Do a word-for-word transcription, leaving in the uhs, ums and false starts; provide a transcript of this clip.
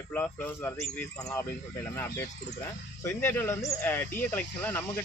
எப்படிலாம் ஃப்ளவர்ஸ் வரது இன்க்ரீஸ் பண்ணலாம் அப்படின்னு சொல்லிட்டு எல்லாமே அப்டேட்ஸ் கொடுக்குறேன். ஸோ இந்த வீடியோவில் வந்து டிஏ கலெக்ஷனில் நம்மகிட்ட.